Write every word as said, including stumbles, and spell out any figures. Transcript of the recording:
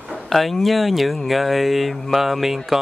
Anh nhớ những ngày mà mình còn.